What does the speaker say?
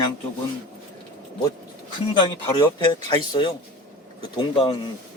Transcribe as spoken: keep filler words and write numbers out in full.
쪽은 뭐 큰 강이 바로 옆에 다 있어요. 그 동강.